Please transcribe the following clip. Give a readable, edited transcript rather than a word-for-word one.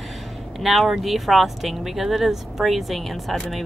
Now we're defrosting because it is freezing inside the movie.